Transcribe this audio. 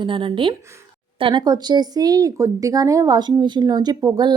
తనకు వచ్చేసి కొద్దిగానే వాషింగ్ మిషన్లోంచి పొగలు.